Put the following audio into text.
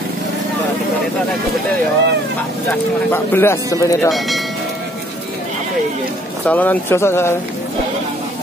14 sampai ini tok. Apa iki? Calonan jos saya.